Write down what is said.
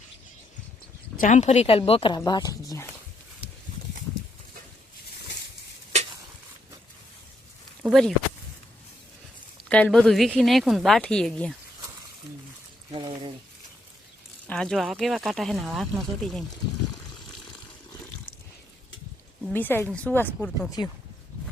જામફરી કાલ બકરા બાઠી ગયા. ઉભા રહ્યું. કાલ બધું વીખી નાખ્યું ને બાઠીએ ગયા. આ જો, આ કેવા કાંટા છે ને, હાથમાં ચોટી જાય. બિસાડીને સુવાસ પૂરતું થયું.